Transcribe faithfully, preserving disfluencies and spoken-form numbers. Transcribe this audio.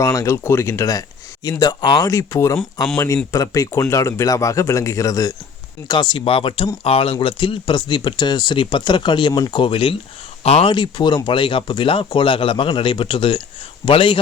புராணங்கள் கூறுகின்றன. இந்த ஆடிப்பூரம் அம்மனின் பிறப்பை கொண்டாடும் விழாவாக விளங்குகிறது. தென்காசி மாவட்டம் ஆலங்குளத்தில் பிரசித்தி பெற்ற ஸ்ரீ பத்திரகாளியம்மன் கோவிலில் ஆடிப்பூரம் வளைகாப்பு விழா கோலாகலமாக நடைபெற்றது. வளைகா.